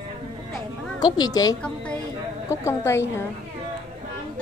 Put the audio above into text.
Cúc đẹp á. Cúc gì chị? Công ty. Cúc công ty hả?